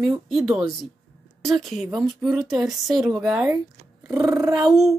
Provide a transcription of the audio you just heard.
2012. Mas ok, vamos para o terceiro lugar. Raul.